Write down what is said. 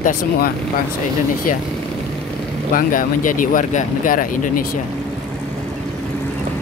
Kita semua bangsa Indonesia bangga menjadi warga negara Indonesia.